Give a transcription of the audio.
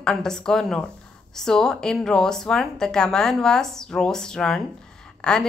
Underscore node. So in ROS1 the command was rosrun, and